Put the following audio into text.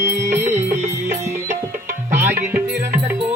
தாயின் சிறந்த.